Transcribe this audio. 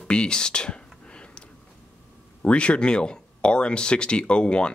Beast. Richard Mille RM6001.